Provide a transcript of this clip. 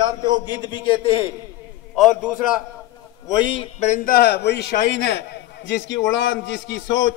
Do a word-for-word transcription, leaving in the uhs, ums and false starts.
जानते हो गिद्ध भी कहते हैं। और दूसरा वही परिंदा है, वही शाहीन है जिसकी उड़ान, जिसकी सोच।